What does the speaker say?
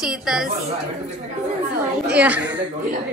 Sheetal's. Yeah.